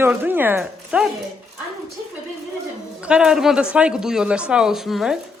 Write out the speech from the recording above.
Gördün ya. Da Annem çekme, ben vereceğim. Kararıma da saygı duyuyorlar sağ olsunlar.